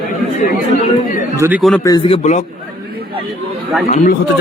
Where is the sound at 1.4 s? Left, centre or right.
Centre.